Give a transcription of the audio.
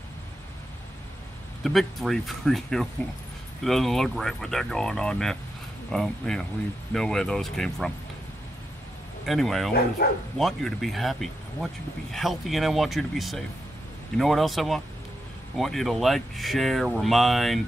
The big three for you. It doesn't look right with that going on there. Yeah, we know where those came from. Anyway, I always want you to be happy. I want you to be healthy, and I want you to be safe. You know what else I want? I want you to like, share, remind,